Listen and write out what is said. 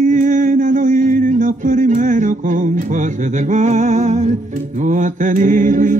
Quien al oír los primeros compases del vals no ha tenido.